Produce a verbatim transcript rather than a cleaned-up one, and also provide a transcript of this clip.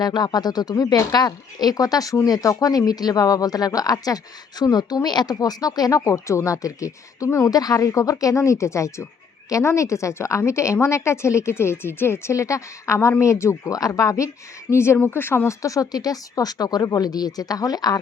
লাগলো, আপাতত তুমি বেকার। এই কথা শুনে তখনই মিটিলের বাবা বলতে লাগলো, আচ্ছা শুনো, তুমি এত প্রশ্ন কেন করছো ওনাদেরকে? তুমি ওদের হাড়ির খবর কেন নিতে চাইছো? কেন নিতে চাইছো? আমি তো এমন একটা ছেলেকে চেয়েছি যে ছেলেটা আমার মেয়ের যোগ্য, আর বাবির নিজের মুখে সমস্ত সত্যিটা স্পষ্ট করে বলে দিয়েছে, তাহলে আর।